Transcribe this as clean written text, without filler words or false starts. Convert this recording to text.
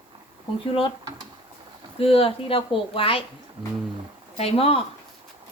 ผงชูรส เกลือที่เราโขลกไว้ ใส่หม้อ